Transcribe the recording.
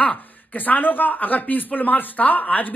हाँ, किसानों का अगर पीसफुल मार्च था, आज भी।